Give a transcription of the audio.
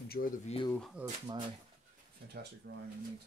Enjoy the view of my fantastic drawing in the meantime.